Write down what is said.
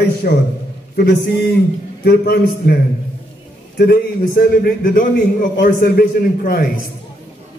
To the sea, to the promised land. Today, we celebrate the dawning of our salvation in Christ.